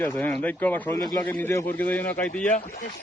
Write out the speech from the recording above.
আছে। হ্যাঁ, দেখো আবার শরীরের লাগে নিজে উপরকে যাই না কাইতিয়া।